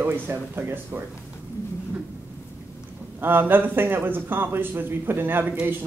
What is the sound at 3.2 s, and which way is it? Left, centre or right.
Speech, right.